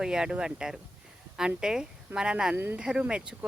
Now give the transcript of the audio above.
పోయాడు అంటారు. అంటే మనని అందరూ.